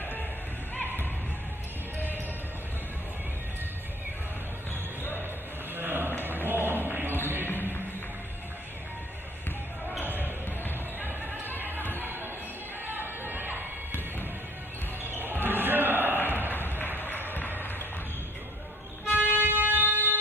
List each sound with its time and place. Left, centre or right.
5.8 s a sound: right
6.2 s music: right
10.0 s basketball bounce: right
11.0 s music: right
12.0 s chatter: right
15.0 s basketball bounce: right
15.4 s a sound: right
16.2 s a sound: left
17.3 s music: left
19.0 s music: left
19.3 s music: right